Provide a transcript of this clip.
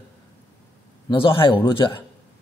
Nó rõ hai ổ luôn chưa ạ?